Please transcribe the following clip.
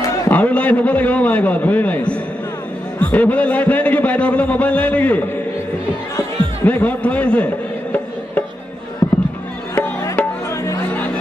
আৰু লাইট হ'ব লাগে। Oh my God, very nice. এইফালে লাইট নাই নেকি? বাইদেউসকলৰ মোবাইল নাই নেকি? নে ঘৰত থৈ আহিছে?